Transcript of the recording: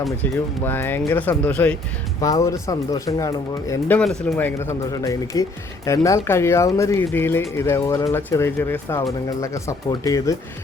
അമ്മച്ചിക്ക് ഭയങ്കര സന്തോഷമായി. അപ്പോൾ ആ ഒരു സന്തോഷം കാണുമ്പോൾ എന്റെ മനസ്സിലും ഭയങ്കര സന്തോഷമുണ്ടായി. എനിക്ക് എന്നാൽ കഴിയാവുന്ന രീതിയിൽ ഇതേപോലെയുള്ള ചെറിയ ചെറിയ സ്ഥാപനങ്ങളിലൊക്കെ സപ്പോർട്ട് ചെയ്ത്